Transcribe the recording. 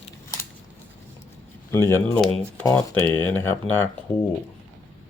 เหรียญหลวงพ่อเต๋นะครับหน้าคู่